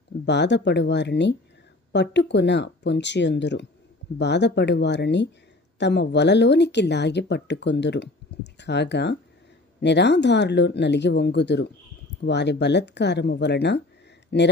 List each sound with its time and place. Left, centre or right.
0.3 s speech: left